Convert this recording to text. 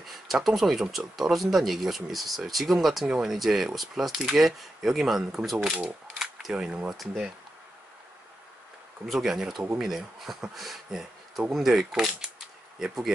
작동성이 좀 떨어진다는 얘기가 좀 있었어요. 지금 같은 경우에는 이제 플라스틱에 여기만 금속으로 되어 있는 것 같은데 금속이 아니라 도금이네요. 예, 도금되어 있고 예쁘게.